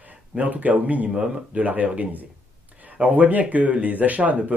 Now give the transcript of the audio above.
Mais en tout cas au minimum de la réorganiser. Alors on voit bien que les achats ne peuvent